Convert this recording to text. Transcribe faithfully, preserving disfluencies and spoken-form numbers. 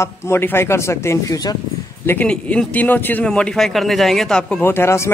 आप मॉडिफाई कर सकते हैं इन फ्यूचर, लेकिन इन तीनों चीज़ में मॉडिफाई करने जाएंगे तो आपको बहुत हैरासमेंट।